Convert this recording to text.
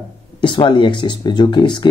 इस वाली एक्सिस पे, जो कि इसके।